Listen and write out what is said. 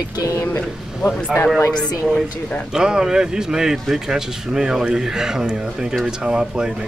Game. What was that like seeing him do that? Oh, man, he's made big catches for me all year. I mean, I think every time I play,